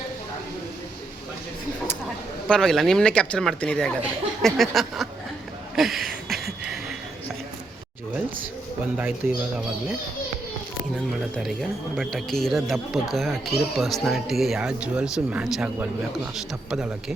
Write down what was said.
ಪರವಾಗಿಲ್ಲ, ನಿಮ್ಮನ್ನೇ ಕ್ಯಾಪ್ಚರ್ ಮಾಡ್ತೀನಿ ರೀ ಹಾಗಾದರೆ. ಜುವೆಲ್ಸ್ ಒಂದಾಯಿತು ಇವಾಗ, ಆವಾಗಲೇ ಇನ್ನೊಂದು ಮಾಡತ್ತಾರೆ ಈಗ. ಬಟ್ ಆಕಿ ಇರೋ ದಪ್ಪಕ್ಕೆ, ಆಕಿ ಇರೋ ಪರ್ಸ್ನಾಲಿಟಿಗೆ ಯಾವ ಜುವೆಲ್ಸು ಮ್ಯಾಚ್ ಆಗವಲ್ವು, ಯಾಕಂದ್ರೆ ಅಷ್ಟು ದಪ್ಪದಳ ಆಕಿ.